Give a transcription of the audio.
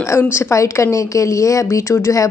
उनसे फाइट करने के लिए बीटरूट जो है।